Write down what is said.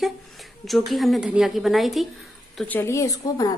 है, जो कि हमने धनिया की बनाई थी। तो चलिए इसको बना।